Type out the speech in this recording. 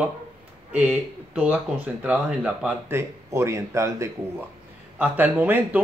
Todas concentradas en la parte oriental de Cuba. Hasta el momento,